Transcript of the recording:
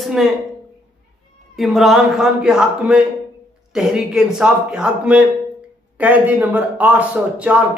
ने इमरान खान के हक में, तहरीक इंसाफ के हक में कैदी नंबर 804।